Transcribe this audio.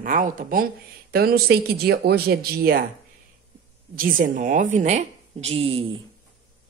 Tá bom? Então, eu não sei que dia, hoje é dia 19, né? De